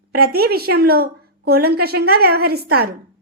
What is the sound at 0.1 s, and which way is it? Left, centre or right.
A woman's voice, right.